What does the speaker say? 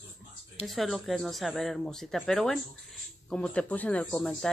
Eso es lo que es no saber, hermosita. Pero bueno, como te puse en el comentario.